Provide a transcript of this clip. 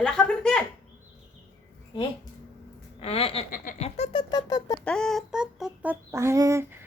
แล้วค่ะเพื่อนๆ นี่ อ่าตะตะตะตะตะตะตะตะตะ